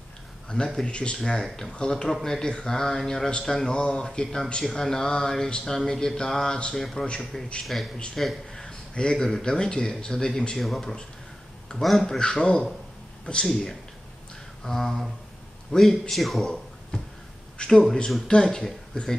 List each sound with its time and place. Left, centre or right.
0.5 s speech: centre
3.3 s speech: centre
8.6 s speech: centre
10.6 s speech: centre
11.7 s speech: centre
14.6 s speech: centre
17.6 s speech: centre